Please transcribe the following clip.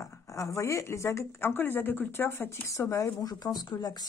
Ah, vous voyez, encore les agriculteurs, fatigue, sommeil. Bon, je pense que l'action.